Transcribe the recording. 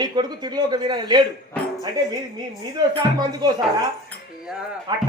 నీ కొడుకు తిరులోక వీరయ్య లేడు అంటే మీదోసారి మందుకోసారా? అట్లా.